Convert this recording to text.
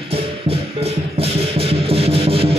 (no speech)